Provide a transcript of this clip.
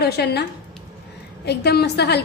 डोशांना एकदम मस्त.